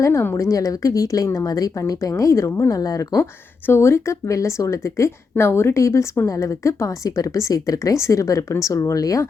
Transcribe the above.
நான் முடிஞ்ச அளவுக்கு வீட்டில் இந்த மாதிரி பண்ணிப்பேங்க. இது ரொம்ப நல்லாயிருக்கும். ஸோ 1 கப் வெள்ளை சோளத்துக்கு நான் 1 டேபிள் ஸ்பூன் அளவுக்கு பாசிப்பருப்பு சேர்த்துருக்கிறேன். சிறுபருப்புன்னு சொல்லுவோம் இல்லையா?